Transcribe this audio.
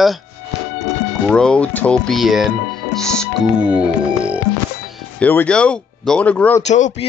Growtopian School. Here we go. Going to Growtopia.